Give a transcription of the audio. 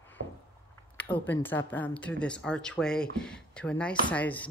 Opens up through this archway to a nice sized